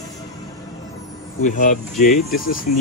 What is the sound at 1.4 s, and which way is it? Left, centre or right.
Speech, left.